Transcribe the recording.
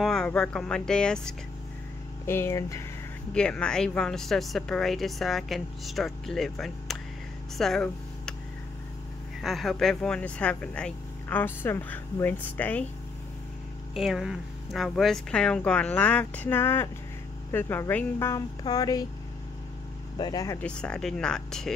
I work on my desk and get my Avon stuff separated so I can start delivering. So I hope everyone is having an awesome Wednesday. And I was planning on going live tonight with my Ringbomb party, but I have decided not to.